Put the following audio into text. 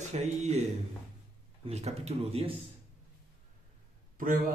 Ahí en el capítulo 10, prueba.